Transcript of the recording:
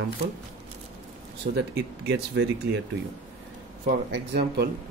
Example, so that it gets very clear to you. For example,